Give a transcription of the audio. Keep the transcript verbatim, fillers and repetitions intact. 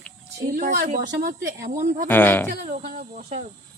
ছিল আর বসা মাত্র এমন ভাবে হ্যাঁ। চালালো, ওখানে বসা।